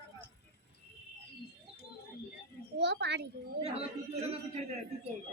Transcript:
ও পারি।